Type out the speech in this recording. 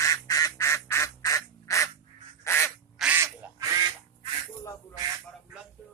Itulah. Itulah bara bulan tu.